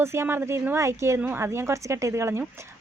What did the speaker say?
ചെയ്യാൻ മറന്നിട്ടിരുന്നു, വായിക്കായിരുന്നു. അത് ഞാൻ കുറച്ച് കട്ട് ചെയ്ത് കളഞ്ഞു.